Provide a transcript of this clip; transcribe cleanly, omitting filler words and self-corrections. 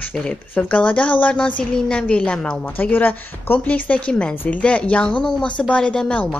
Verib. Fövqəladə Hallar Nazirliyindən verilən məlumata görə kompleksdəki mənzildə yanğın olması barədə məlumat.